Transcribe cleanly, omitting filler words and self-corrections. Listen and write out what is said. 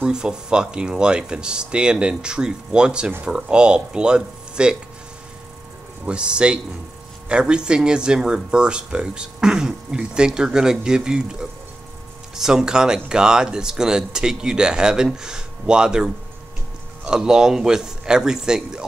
Truthful fucking life and stand in truth once and for all, blood thick with Satan. Everything is in reverse, folks. You think they're going to give you some kind of God that's going to take you to heaven while they're along with everything,